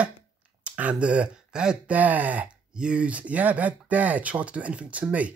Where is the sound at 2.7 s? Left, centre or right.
Centre.